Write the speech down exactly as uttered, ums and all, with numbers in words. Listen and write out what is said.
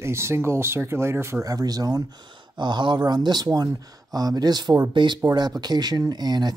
A single circulator for every zone. Uh, however, on this one, um, it is for baseboard application, and I